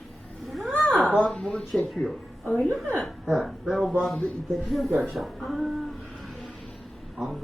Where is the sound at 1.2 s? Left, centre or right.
Centre.